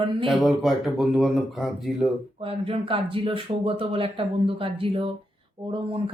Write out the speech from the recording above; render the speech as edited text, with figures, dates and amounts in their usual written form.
কেবল কয়েকটা বন্ধু বান্ধব কাঁদছিল। কয়েকজন কাঁদছিল, সৌগত বলে একটা বন্ধু কাঁদছিল, ওরও মন।